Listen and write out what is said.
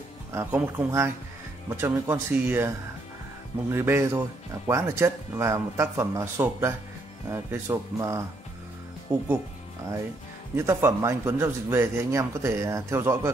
Có 102, một trong những con xì một người B thôi, quá là chất. Và một tác phẩm sộp đây, cây sộp u cục. Đấy. Những tác phẩm mà anh Tuấn giao dịch về thì anh em có thể theo dõi qua.